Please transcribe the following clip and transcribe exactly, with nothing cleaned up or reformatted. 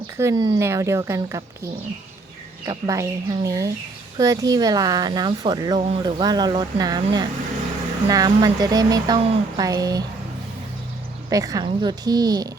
ขึ้นแนวเดียวกันกับกิ่ง กับใบทางนี้ เพื่อที่เวลาน้ำฝนลงหรือว่าเรารดน้ำเนี่ย น้ำมันจะได้ไม่ต้องไป ไปขังอยู่ที่